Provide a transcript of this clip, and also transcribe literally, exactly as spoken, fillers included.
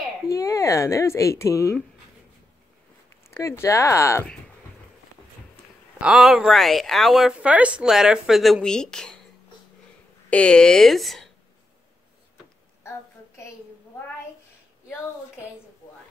Yeah, there's eighteen. Good job. All right, our first letter for the week is uppercase Y, lowercase y.